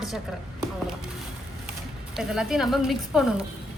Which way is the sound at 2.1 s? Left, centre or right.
Centre.